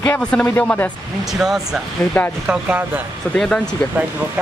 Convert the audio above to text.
Quê? Você não me deu uma dessa? Mentirosa. Verdade. Calcada. Só tenho da antiga. Tá equivocada.